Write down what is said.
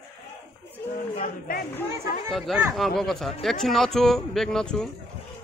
त झन् गएको छ। एकछिन नछु, बेग नछु।